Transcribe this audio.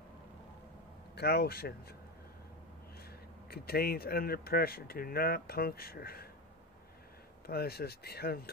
Caution. Contains under pressure. Do not puncture. It says.